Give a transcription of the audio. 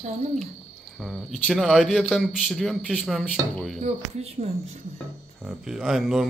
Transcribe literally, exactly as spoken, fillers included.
Canım. Ha, içine ayrıyeten pişiriyorsun, pişmemiş mi koyuyorsun? Yok, pişmemiş mi? Ha, pi- aynı normal.